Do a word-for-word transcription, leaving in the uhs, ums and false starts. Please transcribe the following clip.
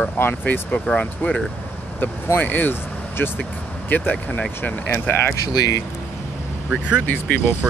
On Facebook or on Twitter. The point is just to get that connection and to actually recruit these people for.